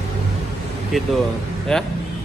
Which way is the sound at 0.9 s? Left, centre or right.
Centre.